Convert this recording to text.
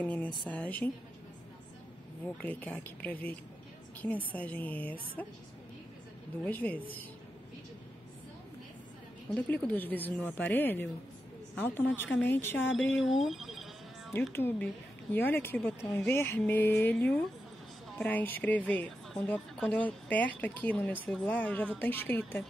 Minha mensagem. Vou clicar aqui para ver que mensagem é essa. Duas vezes. Quando eu clico duas vezes no meu aparelho, automaticamente abre o YouTube. E olha aqui o botão em vermelho para inscrever. Quando eu aperto aqui no meu celular, eu já vou estar inscrita.